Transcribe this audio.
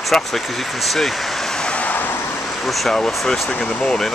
Traffic, as you can see. Rush hour, first thing in the morning.